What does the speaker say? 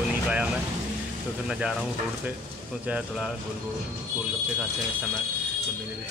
नहीं पाया मैं, तो फिर मैं जा रहा हूँ रोड पे, सोचा है थोड़ा गोलगप्पे खाते हैं इस समय। मम्मी ने भी।